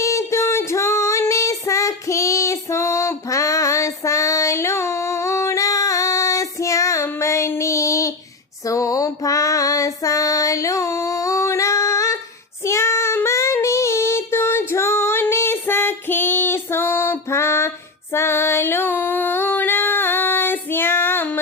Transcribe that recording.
તું જોને સખી શોભા સલુણા શ્યામની, શોભા સલુણા શ્યામની, તું જોને સખી શોભા સલુણા શ્યામ.